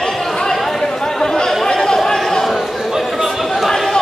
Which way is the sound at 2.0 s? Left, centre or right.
Centre.